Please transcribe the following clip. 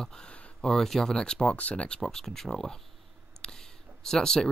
or if you have an Xbox, an Xbox controller. So that's it.